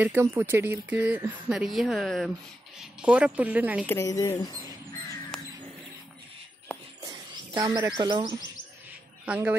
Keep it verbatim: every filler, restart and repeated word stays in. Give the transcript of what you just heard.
எருக்கம் பூச்செடி இருக்குது, நிறைய கோரப்புல்லுன்னு நினைக்கிறேன். இது தாமரை குளம். அங்கே.